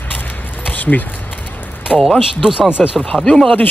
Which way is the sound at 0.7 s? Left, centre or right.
Left.